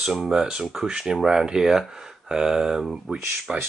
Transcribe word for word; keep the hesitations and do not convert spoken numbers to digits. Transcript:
Some, uh, some cushioning round here, um, which basically